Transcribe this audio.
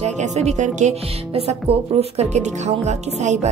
कैसे भी करके मैं सबको प्रूफ करके दिखाऊंगा कि साईं।